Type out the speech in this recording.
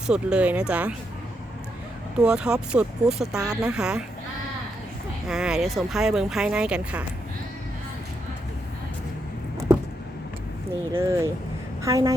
สุดเลยนะจ๊ะ ตัวท็อปสุด push start นะคะ เดี๋ยวสมภายเบิงภายในกันค่ะ นี่เลย ภายใน